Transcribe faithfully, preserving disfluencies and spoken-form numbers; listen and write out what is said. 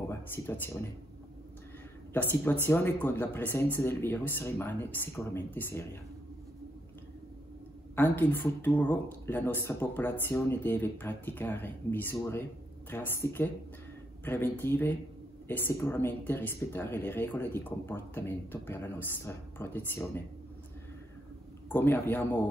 Situazione. La situazione con la presenza del virus rimane sicuramente seria. Anche in futuro la nostra popolazione deve praticare misure drastiche, preventive e sicuramente rispettare le regole di comportamento per la nostra protezione. Come abbiamo